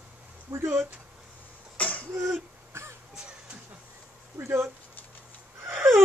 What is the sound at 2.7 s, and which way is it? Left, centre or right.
Throat clearing, right.